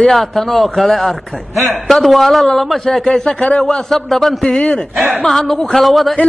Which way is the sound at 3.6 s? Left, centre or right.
Centre.